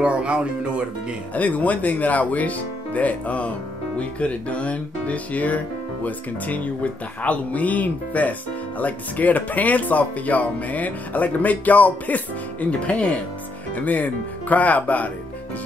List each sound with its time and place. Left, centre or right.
0.0 s speech: right
1.3 s speech: left